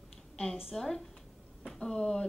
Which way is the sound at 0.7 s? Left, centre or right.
Centre.